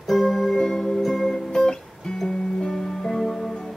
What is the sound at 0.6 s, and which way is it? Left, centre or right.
Music, centre.